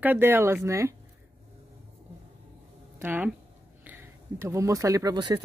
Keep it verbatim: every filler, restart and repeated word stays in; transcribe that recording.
Delas, né? Tá? Então, vou mostrar ali pra vocês.